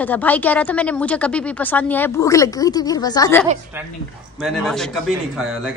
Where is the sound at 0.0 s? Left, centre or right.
Centre.